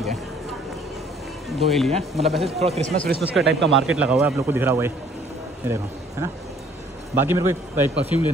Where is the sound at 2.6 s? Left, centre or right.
Right.